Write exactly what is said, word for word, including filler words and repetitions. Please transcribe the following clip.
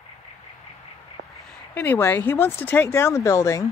Anyway, he wants to take down the building.